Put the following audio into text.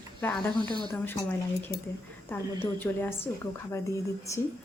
প্রায় আধা ঘন্টার মতো আমার সময় লাগে খেতে। তার মধ্যে ও চলে আসছে, ওকেও খাবার দিয়ে দিচ্ছি।